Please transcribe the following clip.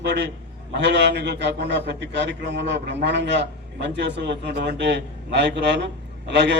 మహిళని కాకుండా ప్రతి కార్యక్రమంలో బ్రహ్మాండంగా పనిచేస్తూ వస్తున్నటువంటి నాయకురాలు. అలాగే.